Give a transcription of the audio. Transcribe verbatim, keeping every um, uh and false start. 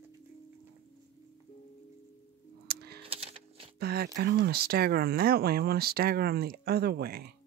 But I don't wanna stagger 'em that way. I wanna stagger 'em the other way.